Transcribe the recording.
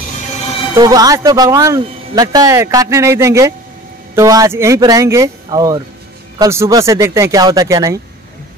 तो आज तो भगवान लगता है काटने नहीं देंगे, तो आज यहीं पर रहेंगे और कल सुबह से देखते हैं क्या होता क्या नहीं।